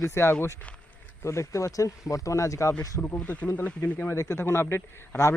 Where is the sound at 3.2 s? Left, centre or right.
Left.